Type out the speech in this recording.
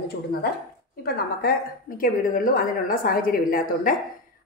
ചുടുന്നത്. ഇപ്പം നമുക്ക് മിക്ക വീടുകളിലും അതിനുള്ള സാഹചര്യം ഇല്ലാത്തതുകൊണ്ട്.